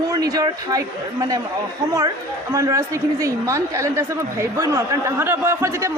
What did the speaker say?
মোৰ নিজৰ ঠাইত, মানে অসমৰ আমাৰ ল'ৰা ছোৱালীখিনি যে ইমান টেলেণ্ট আছে, মই ভাবিবই নোৱাৰোঁ, কাৰণ তাহাঁতৰ বয়সত যেতিয়া।